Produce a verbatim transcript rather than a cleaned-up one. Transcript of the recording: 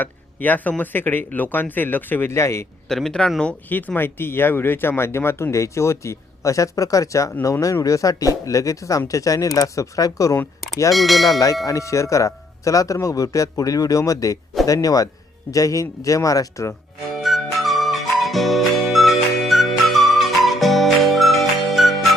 या समस्येकडे लोकांचे लक्ष वेधले आहे. तर मित्रांनो, हीच माहिती या व्हिडिओच्या माध्यमातून द्यायची होती. अशाच प्रकारच्या नवनवीन व्हिडिओसाठी लगेचच आमच्या चॅनेलला सबस्क्राईब करून या व्हिडिओला लाईक आणि शेअर करा. चला तर मग भेटूयात पुढील व्हिडिओमध्ये. धन्यवाद. जय हिंद, जय महाराष्ट्र.